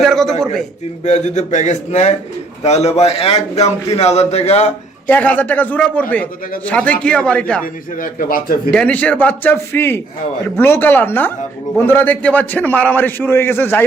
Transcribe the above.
Pair কত পড়বে? তিন পেয়ার যদি প্যাকেজ নেয় তাহলে ভাই একদম 3000 টাকা। 1000 টাকা জোড়া পড়বে। 1000 টাকা জোড়া। সাথে কি আবার এটা? ডেনিশের একটা বাচ্চা ফ্রি। ড্যানিশের বাচ্চা ফ্রি। হ্যাঁ ভাই। ব্লু কালার না? হ্যাঁ, blue। বন্ধুরা দেখতে পাচ্ছেন মারামারি শুরু হয়ে গেছে। যাই।